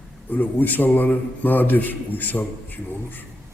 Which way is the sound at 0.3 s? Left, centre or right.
Left.